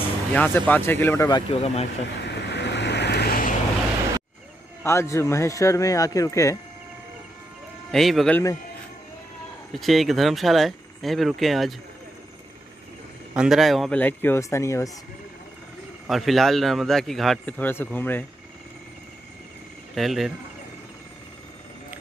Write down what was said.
यहाँ से 5-6 किलोमीटर बाकी होगा महेश्वर। आज महेश्वर में आके रुके हैं, यहीं बगल में पीछे एक धर्मशाला है, यहीं पे रुके हैं आज। अंदर है, वहाँ पे लाइट की व्यवस्था नहीं है बस। और फिलहाल नर्मदा की घाट पे थोड़ा सा घूम रहे हैं, टहल रहे हैं।